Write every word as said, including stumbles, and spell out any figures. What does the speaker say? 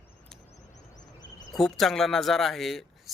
खूप चांगला नजारा आहे.